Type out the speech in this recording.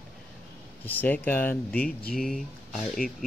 The second, DG, RFE.